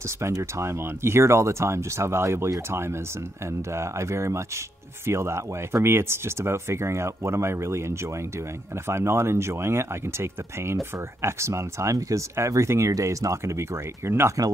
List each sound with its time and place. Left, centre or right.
0.2 s speech: right
3.7 s speech: right